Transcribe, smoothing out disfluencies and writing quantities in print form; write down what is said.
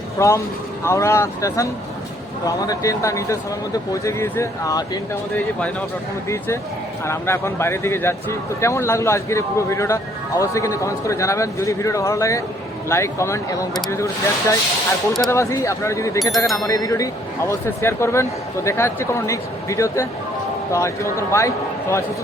From Howrah station. তো আমাদের train তার নির্দিষ্ট সময়ের মধ্যে পৌঁছে গিয়েছে, আর ট্রেনটা আমাদের এই যে 5 নম্বর প্ল্যাটফর্মে দিয়েছে, আর আমরা এখন বাইরের দিকে যাচ্ছি। তো কেমন লাগলো আজকের এই পুরো ভিডিওটা অবশ্যই কিন্তু কমেন্টস করে জানাবেন। যদি ভিডিওটা ভালো লাগে লাইক, কমেন্ট এবং বেশি বেশি করে শেয়ার চাই। আর কলকাতাবাসী আপনারা যদি দেখে থাকেন আমার এই ভিডিওটি অবশ্যই শেয়ার করবেন। তো দেখা যাচ্ছে কোনো নেক্সট ভিডিওতে। তো আজকের মতন বাই, সবাই সুস্থ।